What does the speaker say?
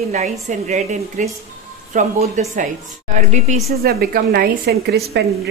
Nice and red and crisp from both the sides. Arbi pieces have become nice and crisp and